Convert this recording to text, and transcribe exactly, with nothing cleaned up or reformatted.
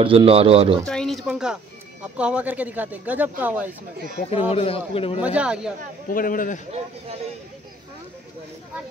জন্য আরো আরো। चाइनीज पंखा आपको हवा करके दिखाते, गजब का हवा इसमें। পকেটে ভরে দেখা, পকেটে ভরে मजा आ गया। পকেটে ভরে দেখা।